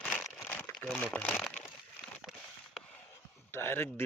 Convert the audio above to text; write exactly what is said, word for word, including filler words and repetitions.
इतका मोठा आहे. डायरेक्ट.